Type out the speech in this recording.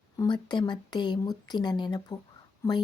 ಮತ್ತೆ ಮತ್ತೆ ಮುತ್ತಿನ ನೆನಪು. ಮೈ.